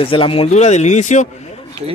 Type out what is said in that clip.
Desde la moldura del inicio.